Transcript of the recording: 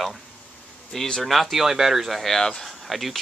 These are not the only batteries I have. I do